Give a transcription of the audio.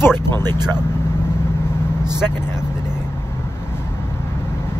40-pound lake trout. Second half of the day.